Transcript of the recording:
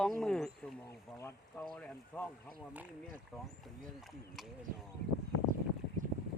องมื้อ ชั่วโมงประวัติเก่าแหลมทองเขาว่ามีเมียสองเป็นเรื่องจริงเด้อน้อง